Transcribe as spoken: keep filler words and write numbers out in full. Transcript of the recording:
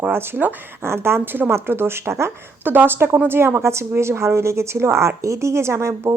করা ছিল, দাম ছিল মাত্র দশ টাকা। তো দশ টাকা অনুযায়ী আমার কাছে বেশ ভালোই লেগেছিলো। আর এইদিকে জামাই বউ।